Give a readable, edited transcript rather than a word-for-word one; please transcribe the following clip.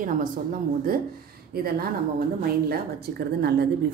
நம்ம சொல்லும் போது இதெல்லாம் நம்ம வந்து மைண்டில் வச்சுக்கிறது நல்லது.